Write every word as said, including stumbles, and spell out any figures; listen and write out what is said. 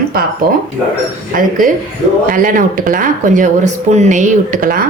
பார்ப்போம். அதுக்கு நல்லெண்ணெய் விட்டுக்கலாம். கொஞ்சம் ஒரு ஸ்பூன் நெய் விட்டுக்கலாம்.